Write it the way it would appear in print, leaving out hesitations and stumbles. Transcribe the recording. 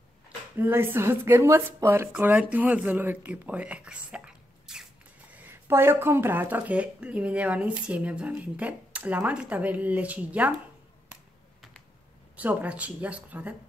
Adesso lo schermo è sporco, un attimo solo perché poi ecco sta. Poi ho comprato, che li vendevano insieme ovviamente, la matita per le ciglia, sopracciglia, scusate.